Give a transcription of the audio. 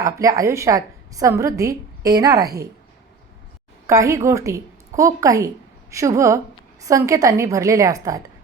आपल्या आयुष्यात समृद्धी येणार आहे. काही गोष्टी खूप काही शुभ संकेतांनी भरलेल्या असतात.